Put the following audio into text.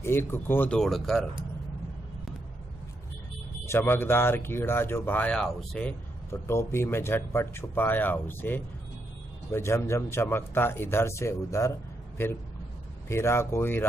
एक को दौड़कर। चमकदार कीड़ा जो भाया उसे, तो टोपी में झटपट छुपाया उसे। वह झमझम चमकता इधर से उधर, फिर फिरा कोई।